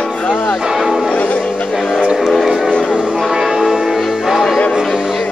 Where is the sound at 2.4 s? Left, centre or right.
Centre.